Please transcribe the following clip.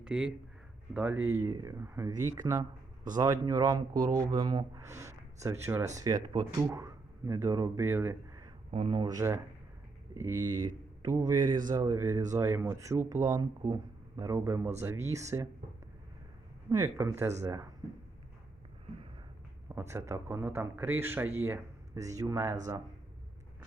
Йти далі вікна, задню рамку робимо. Це вчора світ потух, не доробили. Воно вже і ту вирізали, вирізаємо цю планку, робимо завіси. Ну, як в МТЗ. Оце так, воно там криша є з ЮМЗа.